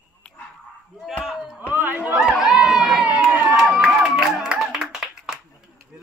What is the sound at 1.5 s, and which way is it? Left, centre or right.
Chatter, right.